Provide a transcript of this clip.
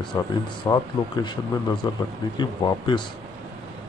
साथ। इन 7 लोकेशन में नज़र रखने की वापस।